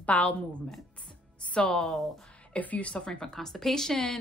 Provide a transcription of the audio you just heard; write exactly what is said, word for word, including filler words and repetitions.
Bowel movements. So if you're suffering from constipation,